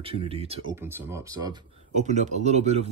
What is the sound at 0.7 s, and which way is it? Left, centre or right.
Speech, centre.